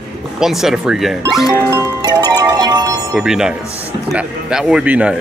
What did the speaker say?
One set of free games would be nice. That would be nice.